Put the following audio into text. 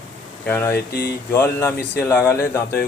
কেননা এটি জল না মিশিয়ে লাগালে দাঁতের।